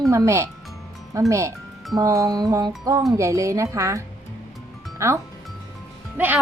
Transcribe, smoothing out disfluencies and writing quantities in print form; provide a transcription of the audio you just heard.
มาแหมะ มาแหมะมองมองกล้องใหญ่เลยนะคะ เอา ไม่เอา